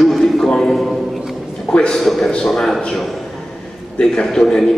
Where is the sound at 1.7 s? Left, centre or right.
Centre.